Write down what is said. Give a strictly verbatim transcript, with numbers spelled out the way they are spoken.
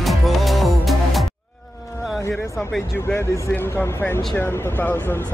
Akhirnya sampai juga di Zine Convention dua ribu.